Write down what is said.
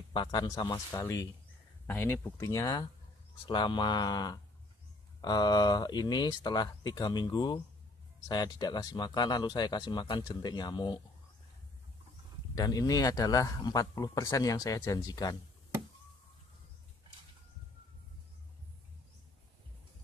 Pakan sama sekali. Nah, ini buktinya selama ini setelah 3 minggu saya tidak kasih makan, lalu saya kasih makan jentik nyamuk. Dan ini adalah 40% yang saya janjikan.